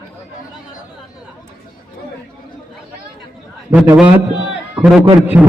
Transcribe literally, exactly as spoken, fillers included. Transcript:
धन्यवाद. खरोखर.